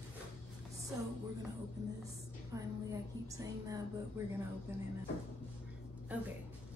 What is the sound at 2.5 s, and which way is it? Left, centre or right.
A woman's voice, centre.